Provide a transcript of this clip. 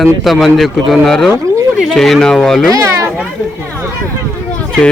ఎంతమంది ఎక్కుతున్నారు చైనా వాళ్ళు.